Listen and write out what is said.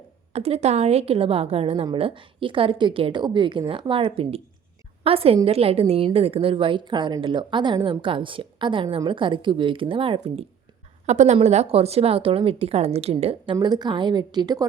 അതിന് താഴേക്കുള്ള ഭാഗമാണ് നമ്മൾ ഈ കറിക്കൊക്കെ ആയിട്ട് ഉപയോഗിക്കുന്ന വാഴപ്പിണ്ടി. ആ സെൻറ്ററിലായിട്ട് നീണ്ടു നിൽക്കുന്ന ഒരു വൈറ്റ് കളർ ഉണ്ടല്ലോ, അതാണ് നമുക്ക് ആവശ്യം. അതാണ് നമ്മൾ കറിക്ക് ഉപയോഗിക്കുന്ന വാഴപ്പിണ്ടി. അപ്പോൾ നമ്മളിതാ കുറച്ച് ഭാഗത്തോളം വെട്ടി കളഞ്ഞിട്ടുണ്ട്. നമ്മളിത് കായ വെട്ടിയിട്ട്.